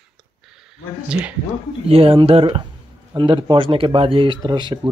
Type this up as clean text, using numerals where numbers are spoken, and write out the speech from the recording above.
जी। ये अंदर पहुंचने के बाद ये इस तरह से पूरा।